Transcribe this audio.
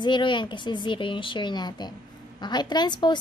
0 yan kasi 0 yung shear natin. Okay, transpose.